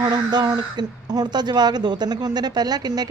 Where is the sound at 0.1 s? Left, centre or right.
Right.